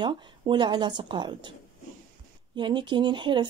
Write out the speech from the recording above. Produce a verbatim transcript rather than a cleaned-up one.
ولا على تقاعد. يعني كاينين حرف.